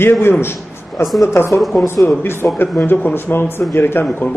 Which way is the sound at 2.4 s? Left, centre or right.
Left.